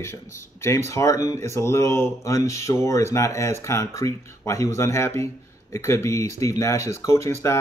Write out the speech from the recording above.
James Harden is a little unsure, it's not as concrete why he was unhappy. It could be Steve Nash's coaching style.